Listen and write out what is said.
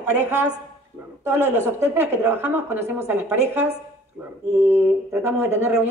Parejas, todos los obstetras que trabajamos conocemos a las parejas y tratamos de tener reuniones.